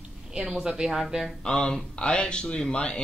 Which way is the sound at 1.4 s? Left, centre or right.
Centre.